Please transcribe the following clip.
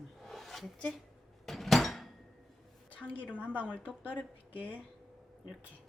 됐지? 참기름 한 방울 똑 떨어질게. 이렇게.